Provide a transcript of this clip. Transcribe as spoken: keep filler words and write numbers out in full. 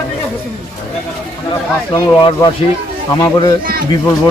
পাঁচ নম্বর ওয়ার্ডবাসী আমাদের বিপুল।